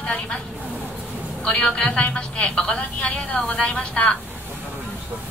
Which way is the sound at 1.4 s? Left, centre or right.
Centre.